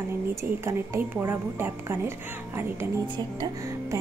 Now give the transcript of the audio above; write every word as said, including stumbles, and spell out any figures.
কানের নিয়েছি, এই কানেরটাই পরাবো, ট্যাপ কানের। আর এটা নিয়েছি একটা।